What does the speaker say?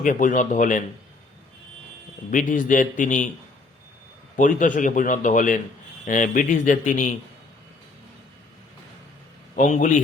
পরিণত হলেন। ব্রিটিশদের তিনি পরিতোষকে পরিণত হলেন। ব্রিটিশদের তিনি অঙ্গুলি।